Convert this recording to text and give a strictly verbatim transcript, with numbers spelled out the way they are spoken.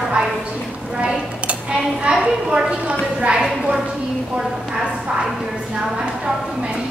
I O T, right? And I've been working on the DragonBoard team for the past five years now. I've talked to many